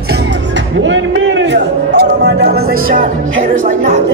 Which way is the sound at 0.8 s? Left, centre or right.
Right.